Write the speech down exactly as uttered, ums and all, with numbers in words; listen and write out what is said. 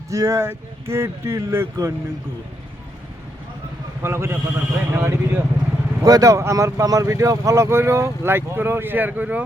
Katie লেখন। কই দাও, আমার আমার ভিডিও ফলো করো, লাইক করো, শেয়ার করো।